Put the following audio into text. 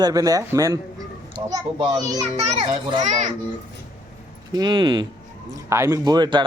సరిపోయిందే main. పప్పు బాగుంది, వంకాయ కూర బాగుంది. ఆమెకు భూ పెట్టాడు.